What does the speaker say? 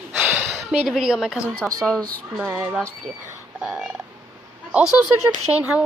Made a video at my cousin's house. That was my last video. Also search up Shane Hamill.